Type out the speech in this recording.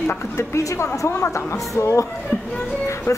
나 그때 삐지거나 서운하지 않았어. 왜?